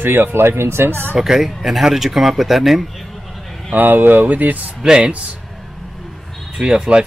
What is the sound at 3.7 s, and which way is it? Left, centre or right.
Speech, right.